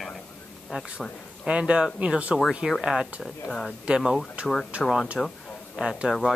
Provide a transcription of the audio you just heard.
Excellent. And, you know, so we're here at Demo Tour Toronto at